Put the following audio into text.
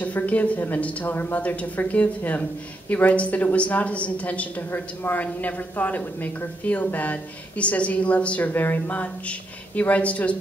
To forgive him and to tell her mother to forgive him. He writes that it was not his intention to hurt Tamar and he never thought it would make her feel bad. He says he loves her very much. He writes to his